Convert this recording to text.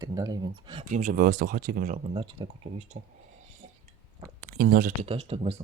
Tak dalej, więc wiem, że wy słuchacie, wiem, że oglądacie, tak oczywiście. Inne rzeczy też, tak.